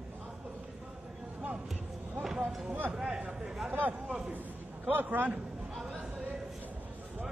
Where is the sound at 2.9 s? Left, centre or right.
Centre.